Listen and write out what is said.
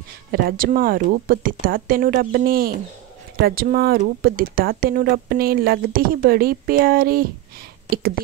रजमां रूप दित्ता तैनूं रब ने, रजमां रूप दित्ता तैनूं रब ने, लगदी ही बड़ी प्यारी। इक।